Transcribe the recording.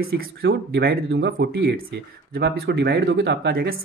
6 को डिवाइड दे दूंगा 48 से। जब आप इसको डिवाइड दोगे तो आपका आ जाएगा।